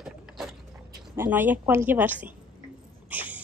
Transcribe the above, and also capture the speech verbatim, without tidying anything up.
No haya cuál llevarse.